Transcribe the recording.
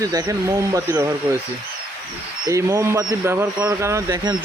দেখেন মোমবাতি ব্যবহার করেছি। এই মোমবাতি ব্যবহার করার কারণে দেখেন।